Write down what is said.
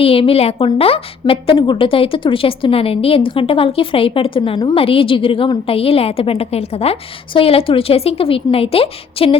ఏమీ లేకుండా మెత్తని గుడ్డతో అయితే తుడిచేస్తున్నానండి. ఎందుకంటే వాళ్ళకి ఫ్రై పెడుతున్నాను, మరీ జిగురుగా ఉంటాయి లేత బెండకాయలు కదా. సో ఇలా తుడిచేసి ఇంకా వీటిని అయితే చిన్న